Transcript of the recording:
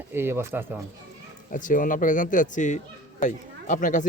এই অবস্থা আছে এখন। আচ্ছা, এখন আপনাকে জানতে চাচ্ছি ভাই, আপনার কাছে।